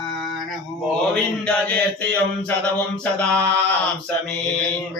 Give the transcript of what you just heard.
Govinda കീർത്തിയും ശതവും ശതാംശമേ.